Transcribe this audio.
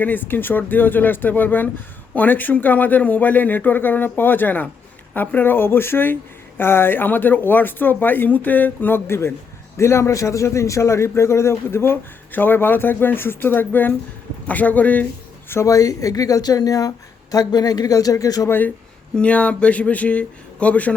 এখানে স্ক্রিনশট দিয়েও চলে আসতে পারবেন। অনেক সময় আমাদের মোবাইলে নেটওয়ার্ক কারণে পাওয়া যায় না, আপনারা অবশ্যই আমাদের হোয়াটসঅ্যাপ বা ইমুতে নক দিবেন, দিলে আমরা সাথে সাথে ইনশাল্লাহ রিপ্লাই করে দেবো। সবাই ভালো থাকবেন, সুস্থ থাকবেন। আশা করি সবাই এগ্রিকালচার নিয়ে থাকবেন, এগ্রিকালচারকে সবাই নিয়ে বেশি বেশি গবেষণা।